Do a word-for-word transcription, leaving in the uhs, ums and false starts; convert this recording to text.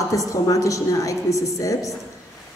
Des traumatischen Ereignisses selbst.